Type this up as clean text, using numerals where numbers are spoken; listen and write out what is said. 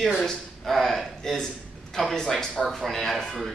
Years is companies like SparkFun and Adafruit.